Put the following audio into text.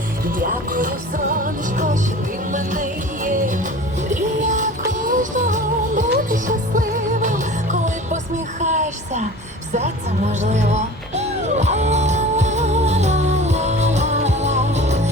Дякую, сонечко, що ти в мене є. Мрія кожного бути щасливим, коли посміхаєшся, все це можливо. Ла-ла-ла-ла-ла-ла-ла.